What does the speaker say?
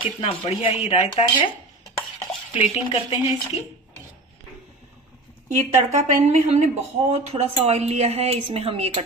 कितना बढ़िया ये रायता है। प्लेटिंग करते हैं इसकी। ये तड़का पैन में हमने बहुत थोड़ा सा ऑयल लिया है, इसमें हम ये।